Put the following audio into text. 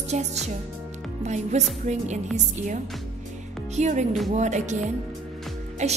Gesture by whispering in his ear. Hearing the word again, I